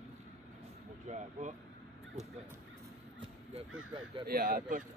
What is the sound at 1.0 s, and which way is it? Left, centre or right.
Speech, right.